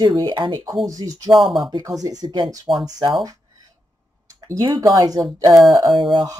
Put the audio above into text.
Do it, and it causes drama because it's against oneself. You guys are a